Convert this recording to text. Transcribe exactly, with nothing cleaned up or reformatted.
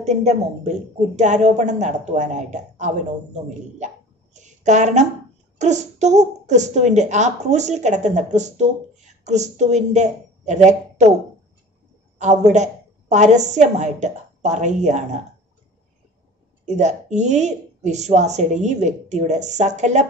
ദൈവത്തിന്റെ മുമ്പിൽ കുറ്റാരോപണം നടത്തുവാനായിട്ട് അവനൊന്നുമില്ല. കാരണം ക്രിസ്തു, ക്രിസ്തുവിന്റെ ആ ക്രൂശിൽ കിടക്കുന്ന ക്രിസ്തു, ക്രിസ്തുവിന്റെ രക്തവും അവിടെ പരസ്യമായിട്ട് പറയുകയാണ്, ഇത് ഈ വിശ്വാസിയുടെ, ഈ വ്യക്തിയുടെ സകല.